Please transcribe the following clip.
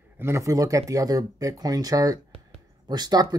And then if we look at the other Bitcoin chart, we're stuck